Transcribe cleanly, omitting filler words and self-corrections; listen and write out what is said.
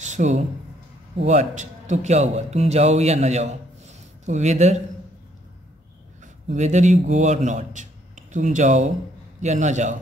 So what, तो क्या हुआ, तुम जाओ या ना जाओ। तो whether you go or not, तुम जाओ या ना जाओ।